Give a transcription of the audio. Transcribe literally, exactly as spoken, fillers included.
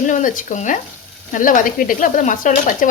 வந்து வச்சுக்கோங்க. நல்லா வதக்கி விட்டுக்கலாம். அப்போ தான் மசாலா பச்சை.